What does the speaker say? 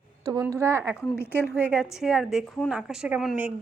তো বন্ধুরা, এখন বিকেল হয়ে গেছে, আর দেখুন আকাশে কেমন মেঘ।